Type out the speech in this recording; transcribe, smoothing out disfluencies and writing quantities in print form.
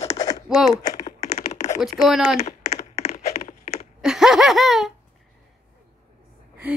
Whoa. What's going on?